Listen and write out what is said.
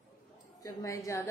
जब मैं ज़्यादा।